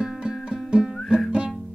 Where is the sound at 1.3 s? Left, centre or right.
Right.